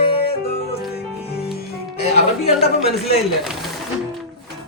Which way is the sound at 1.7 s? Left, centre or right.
Left.